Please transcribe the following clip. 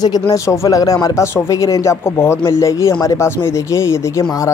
कितने सोफे लग रहे हैं हमारे पास। सोफे की रेंज आपको बहुत मिल जाएगी हमारे पास में। ये देखिए महाराजा।